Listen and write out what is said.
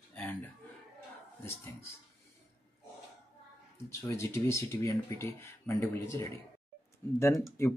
And these things. So GTV, CTV and PT mandible is ready. Then you